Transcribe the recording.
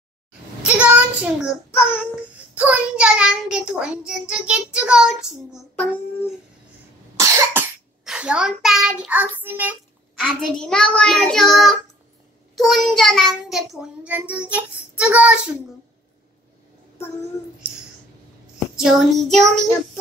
뜨거운 중국 빵. 동전 한 개, 동전 두 개, 뜨거운 중국 빵. 귀여운 딸이 없으면 아들이 먹어야죠. 동전 한 개, 동전 두 개, 뜨거운 중국 빵. 조니 조니.